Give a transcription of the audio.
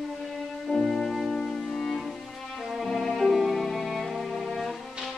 (no speech)